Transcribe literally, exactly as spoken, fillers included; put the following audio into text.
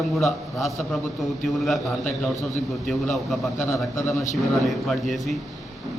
కూడా రాష్ట్ర ప్రభుత్వ ఉద్యోగులుగా, కాంట్రాక్ట్ అవుట్సోర్సింగ్ ఉద్యోగుల ఒక పక్కన రక్తదాన శిబిరాలు ఏర్పాటు చేసి.